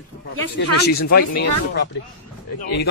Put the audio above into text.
Excuse me, Yes, you can. Yes, you she's inviting me into the can. property. Are you